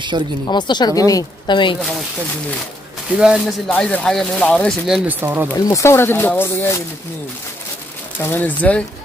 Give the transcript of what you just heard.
15 جنيه. 15 جنيه، تمام. كل ده 15 جنيه. في بقى الناس اللي عايزه الحاجة اللي هي العرايس اللي هي المستورده. أنا المستورد اللوكس. برضه جايب الاثنين. كمان إزاي؟